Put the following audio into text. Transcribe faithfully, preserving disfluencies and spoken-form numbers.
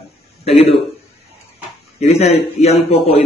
Begitu. Jadi saya yang pokok.